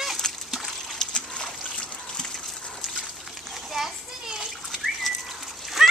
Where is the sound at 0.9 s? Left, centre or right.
Left.